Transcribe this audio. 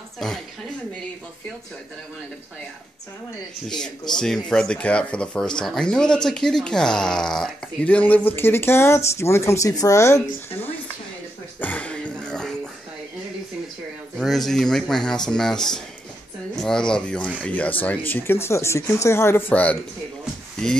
Also had kind of a medieval feel to it that I wanted to play up. So I wanted it to be a She's seeing Fred the cat for the first time. I know that's a kitty cat. You didn't live with kitty cats? Do you want to come see Fred? I'm always trying to push the design boundaries by introducing materials. Rosie, you make my house a mess. Well, I love you. Yes, she can say hi to Fred.